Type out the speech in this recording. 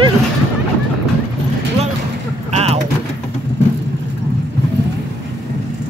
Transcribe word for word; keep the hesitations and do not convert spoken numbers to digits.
Ow.